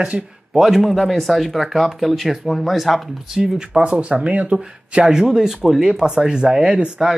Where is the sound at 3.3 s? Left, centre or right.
Right.